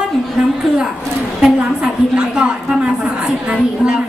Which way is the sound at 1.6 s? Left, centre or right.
Centre.